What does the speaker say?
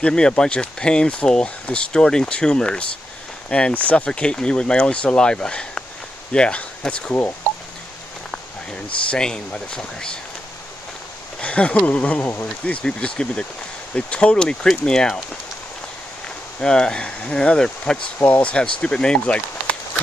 Give me a bunch of painful, distorting tumors and suffocate me with my own saliva. Yeah, that's cool. Oh, you're insane, motherfuckers. These people just give me they totally creep me out. And other putz balls have stupid names like